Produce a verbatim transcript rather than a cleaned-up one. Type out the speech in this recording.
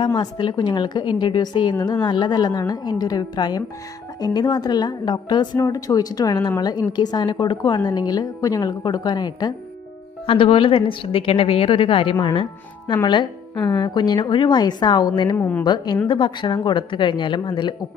മാസത്തിൽ കുഞ്ഞുങ്ങൾക്ക് ഇൻട്രൊഡ്യൂസ് ചെയ്യുന്നത് നല്ലതല്ലെന്നാണ് എന്റെ ഒരു അഭിപ്രായം. എന്റേത് മാത്രമല്ല, ഡോക്ടേഴ്സിനോട് ചോദിച്ചിട്ട് വേണം നമ്മൾ ഇൻ കേസ് അങ്ങനെ കൊടുക്കുകയാണെന്നുണ്ടെങ്കിൽ കുഞ്ഞുങ്ങൾക്ക് കൊടുക്കാനായിട്ട്. അതുപോലെ തന്നെ ശ്രദ്ധിക്കേണ്ട വേറൊരു കാര്യമാണ്, നമ്മൾ കുഞ്ഞിന് ഒരു വയസ്സാവുന്നതിന് മുമ്പ് എന്ത് ഭക്ഷണം കൊടുത്തു കഴിഞ്ഞാലും അതിൽ ഉപ്പ്.